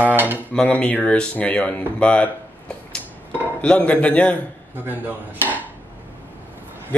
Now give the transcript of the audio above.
Mga mirrors ngayon. But, ang ganda niya. Maganda nga siya.